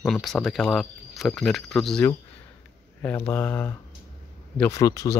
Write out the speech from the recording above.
No ano passado, aquela foi a primeira que produziu. Ela deu frutos.